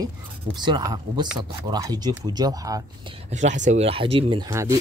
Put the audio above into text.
وبسرعة وبالسطح وراح يجف وجو حار. إيش راح أسوي؟ راح أجيب من هذه.